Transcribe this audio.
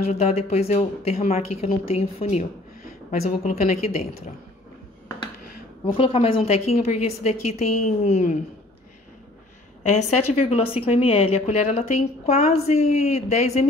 Ajudar depois eu derramar aqui, que eu não tenho funil. Mas eu vou colocando aqui dentro, ó. Vou colocar mais um tequinho, porque esse daqui tem 7,5 ml. A colher, ela tem quase 10 ml.